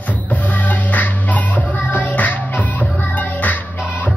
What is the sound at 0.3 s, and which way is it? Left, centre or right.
Music, left.